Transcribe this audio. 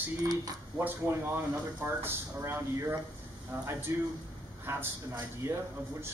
See what's going on in other parts around Europe. I do have an idea of which